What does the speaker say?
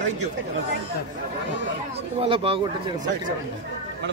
సినిమాలో బాగుంటుంది.